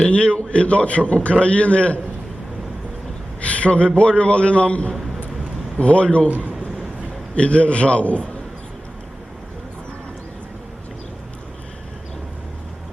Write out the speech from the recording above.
Синів і дочок України, що виборювали нам волю і державу.